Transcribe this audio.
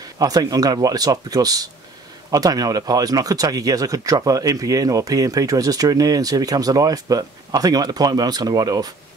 I think I'm going to write this off because I don't even know what the part is. I mean, I could take a guess. I could drop a NPN or a PNP transistor in there and see if it comes to life, but I think I'm at the point where I'm just going to write it off.